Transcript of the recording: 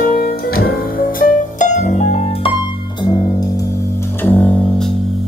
(no speech)